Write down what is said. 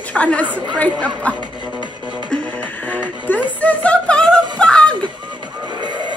Trying to spray the bug. This is about a bug.